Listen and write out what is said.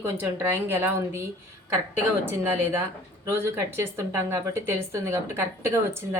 కొంచెం డ్రాయింగ్ ఎలా ఉంది, కరెక్ట్గా వచ్చిందా లేదా, రోజు కట్ చేస్తుంటాం కాబట్టి తెలుస్తుంది కాబట్టి కరెక్ట్గా వచ్చిందా.